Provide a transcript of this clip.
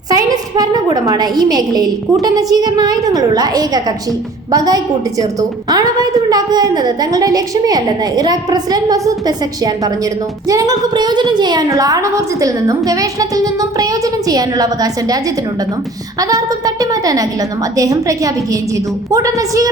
Zionist ഭരണകൂടമാണ് ഈ മേഖലയിൽ കൂട്ടനശീകരണ ആയുധങ്ങളുള്ള ഏക കക്ഷി, ബഗായ് കൂട്ടിച്ചേർത്തു. ആണവായുധമുണ്ടാക്കുക എന്നത് തങ്ങളുടെ ലക്ഷ്യമേ അല്ലെന്ന് ഇറാഖ് പ്രസിഡന്റ് മസൂദ് പെസെഷ്കിയാൻ പറഞ്ഞിരുന്നു. ജനങ്ങൾക്ക് പ്രയോജനം ചെയ്യാനുള്ള ആണവോർജ്ജത്തിൽ നിന്നും ഗവേഷണത്തിൽ നിന്നും പ്രയോജനം ചെയ്യാനുള്ള അവകാശം രാജ്യത്തിനുണ്ടെന്നും അതാർക്കും തട്ടിമാറ്റാനാകില്ലെന്നും അദ്ദേഹം പ്രഖ്യാപിക്കുകയും ചെയ്തു. കൂട്ടനശീകരണ